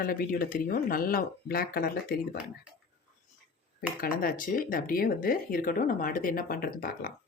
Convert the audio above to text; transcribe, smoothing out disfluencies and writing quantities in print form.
நல்லா வீடியோவில் தெரியும், நல்லா பிளாக் கலரில் தெரியுது பாருங்கள். போய் கலந்தாச்சு. இது அப்படியே வந்து இருக்கட்டும். நம்ம அடுத்து என்ன பண்ணுறதுன்னு பார்க்கலாம்.